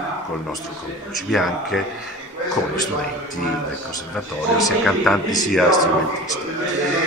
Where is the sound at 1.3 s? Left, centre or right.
Centre.